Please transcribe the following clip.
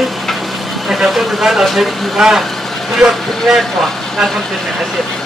นะครับก็คือว่าเราใช้วิธีว่าเลือกครึ่งแรกก่อนเราทำจนหนาเสร็จ